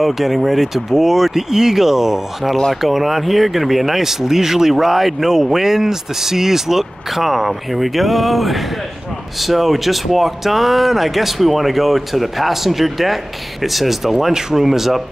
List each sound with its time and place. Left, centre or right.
0.0 s speech: centre